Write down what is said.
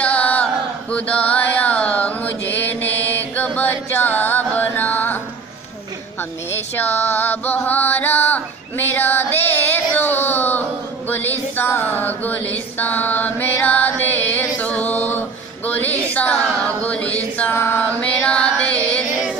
खुदाया मुझे नेक बच्चा बना। हमेशा बहारा मेरा देश हो, गुलिस्तां गुलिस्तां मेरा देश हो, गुलिस्तां गुलिस्तां मेरा देश।